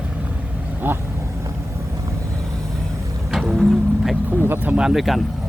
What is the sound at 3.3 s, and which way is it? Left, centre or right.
Music, centre.